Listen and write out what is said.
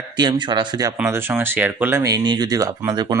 আমি সরাসরি আপনাদের সঙ্গে শেয়ার করলাম। এই নিয়ে যদি আপনাদের কোনো